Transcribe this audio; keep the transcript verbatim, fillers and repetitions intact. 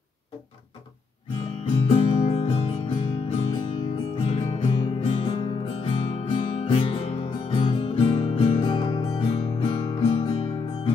(no speech)